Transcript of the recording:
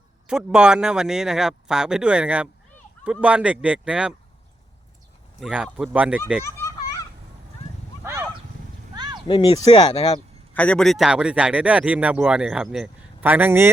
ฟุตบอลนะวันนี้นะครับ ฝากไปด้วยนะครับ ฟุตบอลเด็กๆนะครับ นี่ครับ ฟุตบอลเด็กๆ ไม่มีเสื้อนะครับ ใครจะบริจาคบริจาคได้เด้อทีมนาบัวนี่ครับนี่ฝั่งทางนี้